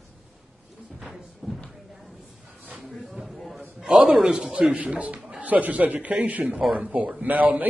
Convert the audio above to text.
Other institutions, such as education, are important. Now, in